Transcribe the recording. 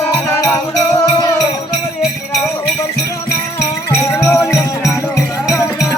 చెప్పినాడు పరశురామ.